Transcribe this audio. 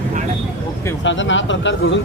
Okay. साधारण हा प्रकार घडून.